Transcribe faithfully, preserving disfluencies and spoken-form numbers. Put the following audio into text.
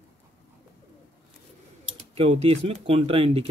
क्या होती है इसमें? Contra indicated.